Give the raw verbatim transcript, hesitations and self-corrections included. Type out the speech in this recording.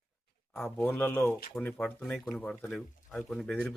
ఆ బోన్లలో కొన్ని పడుతున్నాయి, కొన్ని పడతలేవు. అవి కొన్ని బెదిరి.